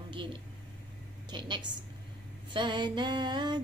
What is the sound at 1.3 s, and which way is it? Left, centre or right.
A woman's voice, centre.